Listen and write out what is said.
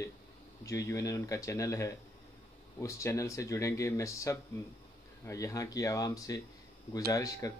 जो UNN का channel है, उस चैनल से जुड़ेंगे। मैं सब यहाँ की आवाम से गुजारिश करता।